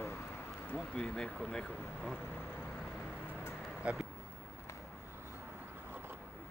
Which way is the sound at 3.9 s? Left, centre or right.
Right.